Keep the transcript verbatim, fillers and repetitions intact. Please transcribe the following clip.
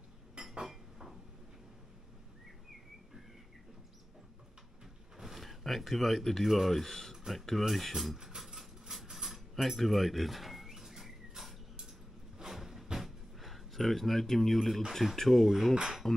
Activate the device. Activation. Activated. So it's now giving you a little tutorial on